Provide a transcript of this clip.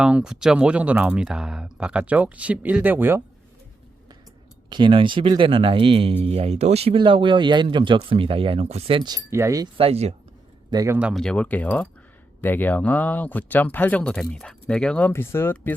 9.5 정도 나옵니다. 바깥쪽 11 되고요. 키는 11 되는 아이, 이 아이도 11 나오고요. 이 아이는 좀 적습니다. 이 아이는 9cm. 이 아이 사이즈 내경도 한번 재볼게요. 내경은 9.8 정도 됩니다. 내경은 비슷비슷.